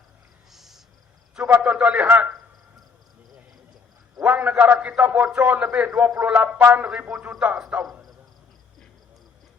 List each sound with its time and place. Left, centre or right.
0.5 s a sound: centre
1.4 s a man's voice: right
4.2 s a man's voice: right